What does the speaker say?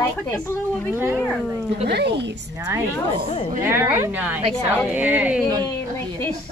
Put the blue over here. Nice. Nice. Very nice. Like okay. Like this.